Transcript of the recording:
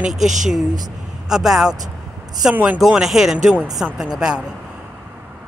Any issues about someone going ahead and doing something about it.